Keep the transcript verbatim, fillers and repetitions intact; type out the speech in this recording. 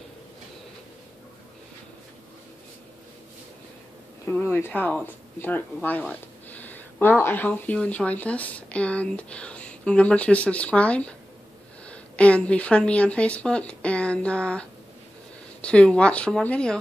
You can really tell it's dark violet. Well, I hope you enjoyed this, and remember to subscribe and befriend me on Facebook, and uh, to watch for more videos.